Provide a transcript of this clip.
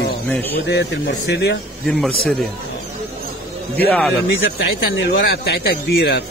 ماشي. وديت المارسيليا. دي المارسيليا دي أعلى. الميزة بتاعتها ان الورقة بتاعتها كبيرة.